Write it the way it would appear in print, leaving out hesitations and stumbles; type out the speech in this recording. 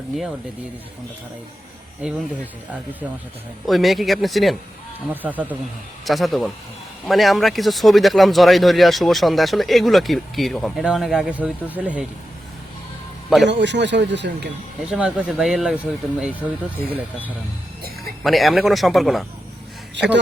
নিয়ে ওটা দিয়ে দিয়েছে ফোনটা ছাড়াই। এই বন্ধু হয়েছে, আর কিছু আমার সাথে হয়নি। ওই মেয়েকে কি আপনি চিনেন? আমার চাচাতো বোন হয়। চাচাতো বোন। মানে আমরা কিছু ছবি দেখলাম জড়াই ধরিয়া শুভ সন্ধ্যা, আসলে এগুলো কি কি রকম? এটা অনেক আগে ছবি তুলছিল হেডি। মানে কেন ওই সময় ছবি তুলছিলেন কেন? এই সময় কইছে ভাইয়ের লাগে ছবি তুলবো, এই ছবি তুলছে, এইগুলো তাছাড়া না। মানে এমনি কোনো সম্পর্ক না। সে তো।